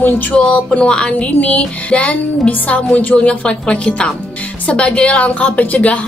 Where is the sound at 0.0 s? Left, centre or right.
Left.